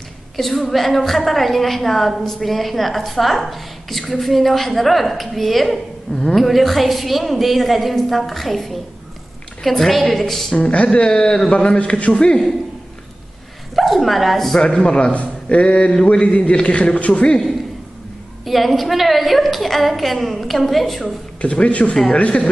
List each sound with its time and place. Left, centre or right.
0.4 s a woman's voice: centre
10.5 s a man's voice: left
10.9 s speech: left
11.5 s a man's voice: left
13.7 s speech: centre
14.6 s a man's voice: left
18.4 s a woman's voice: centre
21.4 s a man's voice: left